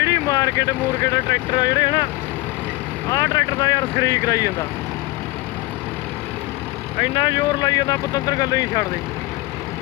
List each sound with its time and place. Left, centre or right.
0.0 s speech: left
3.1 s speech: left
7.0 s speech: left